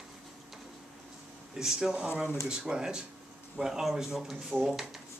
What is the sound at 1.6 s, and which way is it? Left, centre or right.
Speech, centre.